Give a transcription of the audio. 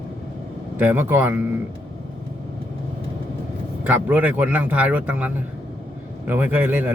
แต่เมื่อก่อน ขับรถให้คนนั่งท้ายรถตั้งนั้นนะ เราไม่เคยเล่น